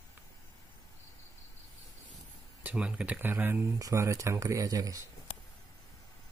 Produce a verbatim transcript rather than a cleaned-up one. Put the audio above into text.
Cuman kedengaran suara jangkrik aja guys.